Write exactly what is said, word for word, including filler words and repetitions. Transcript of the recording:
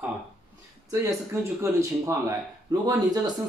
啊，这也是根据个人情况来。如果你这个身。